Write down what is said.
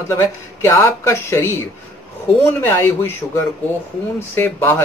मतलब है कि आपका शरीर खून में आई हुई शुगर को खून से बाहर।